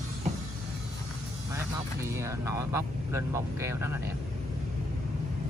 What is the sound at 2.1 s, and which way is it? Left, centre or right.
Speech, centre.